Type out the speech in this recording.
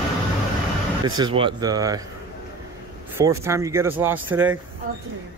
This is what, the fourth time you get us lost today? Okay.